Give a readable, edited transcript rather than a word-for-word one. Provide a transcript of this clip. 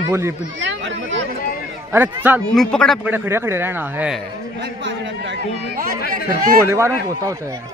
बोलिए। अरे चल नू पकड़ा पकड़ा खड़े खड़े रहना है, फिर तू बोले बारों को होता होता है।